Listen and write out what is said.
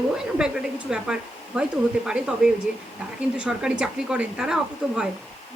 এরকম টাইপের একটা কিছু ব্যাপার হয়তো হতে পারে। তবে ওই যে তারা কিন্তু সরকারি চাকরি করেন, তারা অকুতোভয়।